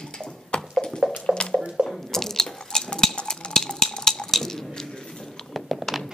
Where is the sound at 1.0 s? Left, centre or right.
Right.